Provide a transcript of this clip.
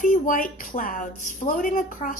White clouds floating across.